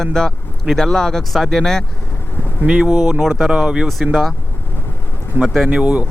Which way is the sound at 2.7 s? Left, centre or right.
Centre.